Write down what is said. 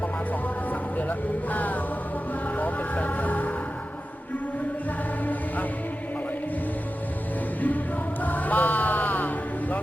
ประมาณ2-3 เดือนแล้ว อ่า บอกว่าเป็นแฟนกัน อ้าวอะไร บ้า แล้ว